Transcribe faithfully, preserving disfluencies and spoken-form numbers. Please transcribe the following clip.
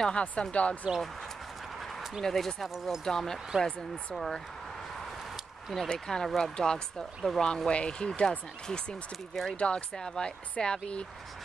Know how some dogs will, you know, they just have a real dominant presence, or, you know, they kind of rub dogs the, the wrong way. He doesn't. He seems to be very dog savvy, savvy.